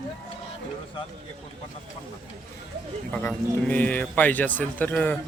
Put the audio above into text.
07 49 50. बघा, तुम्ही पाहिजे असेल तर.